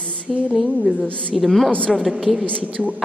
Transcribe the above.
Ceiling, we will see the monster of the cave. You see two